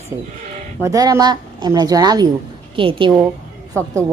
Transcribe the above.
વધારામાં એમણે જણાવ્યું કે તેઓ ફક્ત.